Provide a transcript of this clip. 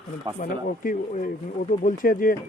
মানে ও কি ও তো বলছে যে।